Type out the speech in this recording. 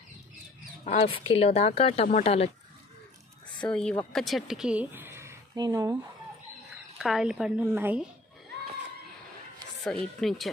Half kilo దాకా టమోటాలు. So ఈ ఒక్క చెట్టుకి నేను కాయలు పండున్నాయి. సో ఇటు నుంచి.